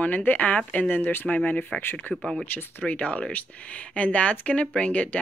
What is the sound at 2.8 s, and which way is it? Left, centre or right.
Speech, left.